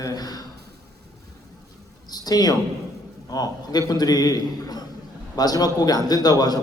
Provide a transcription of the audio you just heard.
수태이 형, 관객분들이 마지막 곡이 안 된다고 하셔.